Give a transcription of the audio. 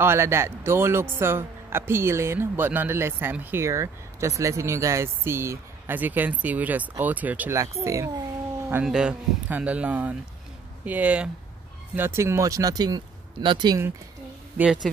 All of that don't look so appealing, but nonetheless, I'm here just letting you guys see. As you can see, we're just out here chillaxing on the lawn. Yeah, nothing much, nothing there to.